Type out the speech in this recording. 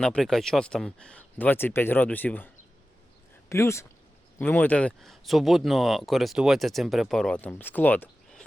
Наприклад, час там 25 градусів плюс, ви можете свободно користуватися цим препаратом. Склад.